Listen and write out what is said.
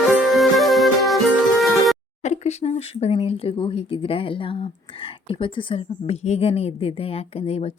ಹರೇ ಕೃಷ್ಣ, ಶುಭ ದಿನ ಎಲ್ರಿಗೂ. ಹೇಗಿದ್ದೀರಾ ಎಲ್ಲ? ಇವತ್ತು ಸ್ವಲ್ಪ ಬೇಗನೆ ಎದ್ದಿದ್ದೆ, ಯಾಕಂದರೆ ಇವತ್ತು.